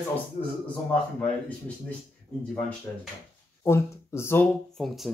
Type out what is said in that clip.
Auch so machen, weil ich mich nicht in die Wand stellen kann. Und so funktioniert.